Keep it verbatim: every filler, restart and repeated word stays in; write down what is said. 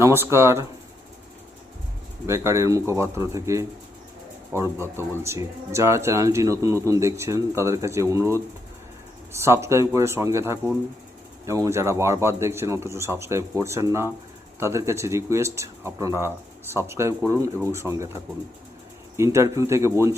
নমস্কার, বেকারের মুখপাত্র থেকে অরূপ দত্ত বলছি। যারা চ্যানেলটি নতুন নতুন দেখছেন, তাদের কাছে অনুরোধ, সাবস্ক্রাইব করে সঙ্গে থাকুন এবং যারা বারবার দেখছেন অথচ সাবস্ক্রাইব করছেন না, তাদের কাছে রিকোয়েস্ট, আপনারা সাবস্ক্রাইব করুন এবং সঙ্গে থাকুন। ইন্টারভিউ থেকে বঞ্চিত।